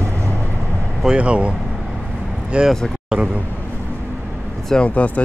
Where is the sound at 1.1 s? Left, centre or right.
Right.